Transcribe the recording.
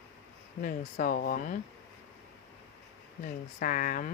12 13